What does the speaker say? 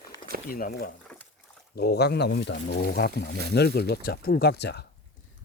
이 나무가 노각나무입니다. 노각나무. 늙을 노자, 뿔각자.